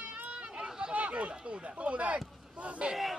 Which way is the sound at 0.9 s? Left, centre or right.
Right.